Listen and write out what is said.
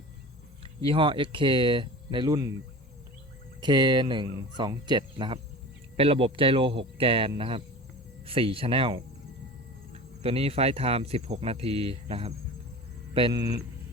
ยี่ห้อ XK ในรุ่น K127 นะครับ เป็นระบบ gyro 6 แกนนะครับ 4 Channel ตัวนี้ flight time 16 นาทีนะครับ เป็น